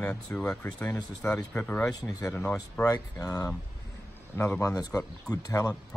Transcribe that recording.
Out to Christina's to start his preparation. He's had a nice break. Another one that's got good talent.